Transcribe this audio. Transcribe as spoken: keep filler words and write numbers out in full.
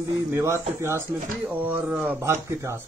भी, मेवात के इतिहास में भी और भारत के इतिहास।